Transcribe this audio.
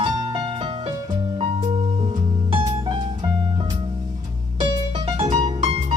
(no speech)